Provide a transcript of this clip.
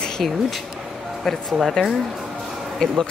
It's huge, but it's leather. It looks